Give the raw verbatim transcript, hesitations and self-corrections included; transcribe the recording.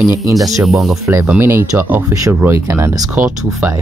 Kwenye industry ya Bongo Flava. Mimi naitwa Official Roycan underscore two five.